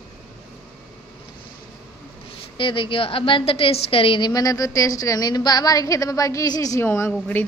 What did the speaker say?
ये देखियो, अब मैंने तो टेस्ट करी नहीं, मैंने तो टेस्ट करनी नहीं। हमारे खेत में बाकी इसी सी होगा कुकड़ी।